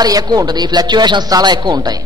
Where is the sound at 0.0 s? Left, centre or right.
Right.